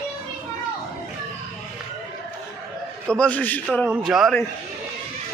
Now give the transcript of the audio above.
तो बस इसी तरह हम जा रहे हैं।